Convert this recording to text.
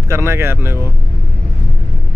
करना क्या है अपने को?